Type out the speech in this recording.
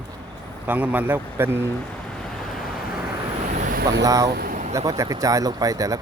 คลังน้ำมันแล้วเป็น ฝั่งลาว แล้วก็จะกระจายลงไปแต่ละ